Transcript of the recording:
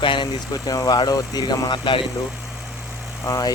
ఆయన తీసుకొచ్చిన వాడు తీరుగా మాట్లాడిండు.